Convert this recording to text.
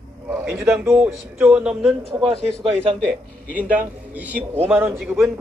민주당도 10조 원 넘는 초과 세수가 예상돼 1인당 25만 원 지급은